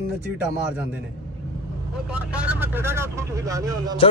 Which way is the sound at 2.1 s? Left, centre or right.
Centre.